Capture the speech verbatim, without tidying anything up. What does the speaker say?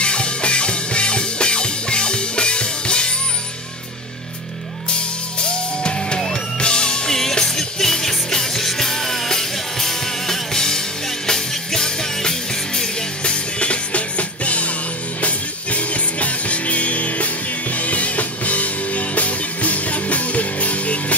Если ты мне скажешь да, да, тогда говори весь мир, я остаюсь навсегда. Если ты мне скажешь нет, нет, я убегу, я буду там, где ты.